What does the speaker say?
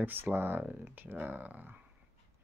Next slide. Yeah.